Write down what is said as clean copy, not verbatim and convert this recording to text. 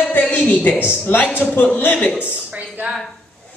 Límites. Like to put limits. Praise God.